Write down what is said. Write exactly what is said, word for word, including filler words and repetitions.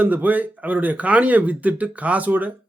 வந்து போய் அவருடைய காணியை வித்துட்டு காசோட.